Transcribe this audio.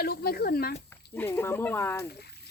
ลุกไม่ขึ้นมั้ง พี่เหน่งมาเมื่อวาน